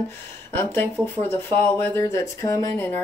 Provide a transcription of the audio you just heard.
I'm thankful for the fall weather that's coming and our